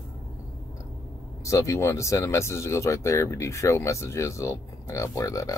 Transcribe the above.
So if you wanted to send a message, it goes right there. If you do show messages, I gotta blur that out.